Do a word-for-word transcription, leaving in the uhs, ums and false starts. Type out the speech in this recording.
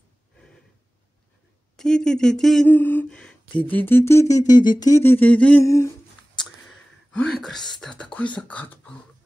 Ти-ти-ти-тин, ти-ти-ти-ти-ти-ти-ти-ти-ти-тин. Ой, красота, такой закат был.